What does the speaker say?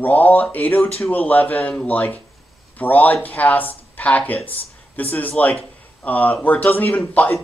Raw 802.11 like broadcast packets. This is like where it doesn't even,